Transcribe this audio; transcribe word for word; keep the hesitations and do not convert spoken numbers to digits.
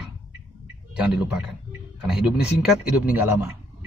Jangan dilupakan. Karena hidup ini singkat, hidup ini nggak lama.